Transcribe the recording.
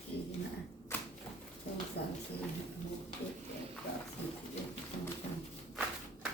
สี่ 15 สอง สาม สี่ ห้า หก เจ็ด แปด เก้า 10 11 12 13